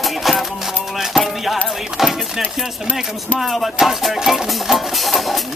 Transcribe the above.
He'd have 'em rolling in the aisle, he'd break his neck just to make 'em smile, but Buster Keaton.